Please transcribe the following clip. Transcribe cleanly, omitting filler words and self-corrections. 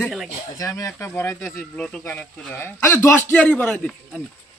আচ্ছা, আমি একটা বড়াইতেছি ব্লুটুথ কানেক্ট করে, হ্যাঁ। আচ্ছা, 10 টিয়ারই বাড়াই দিন। আনি।